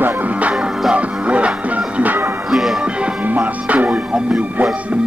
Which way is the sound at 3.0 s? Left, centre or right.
Right.